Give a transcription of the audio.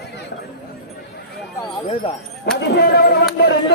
15వ రౌండ్ 2.